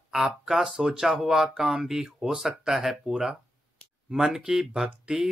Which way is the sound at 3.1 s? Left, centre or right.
Right.